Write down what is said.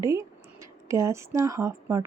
ಗ್ಯಾಸ್ನ of.